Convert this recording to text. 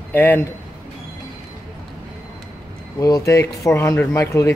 And we will take 400 microliters.